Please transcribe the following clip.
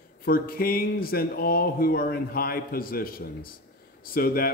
For kings and all who are in high positions, so that